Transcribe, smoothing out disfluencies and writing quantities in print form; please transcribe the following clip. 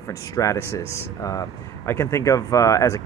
Different stratuses. I can think of as a